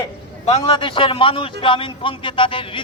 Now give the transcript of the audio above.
বাংলাদেশের মানুষ গ্রামীণ ফোনকে তাদের।